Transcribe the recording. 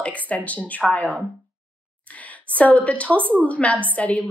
Extension Trial. So the tocilizumab study